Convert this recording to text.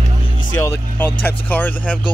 You see all the types of cars that have gold.